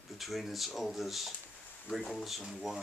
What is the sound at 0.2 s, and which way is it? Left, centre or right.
Speech, centre.